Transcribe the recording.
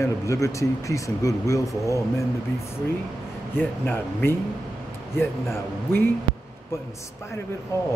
Of liberty, peace, and goodwill for all men to be free. Yet not me, yet not we, but in spite of it all.